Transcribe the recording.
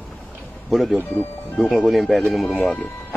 Borrowdale Brooke, ndokunga kune imba yake nemurume wake.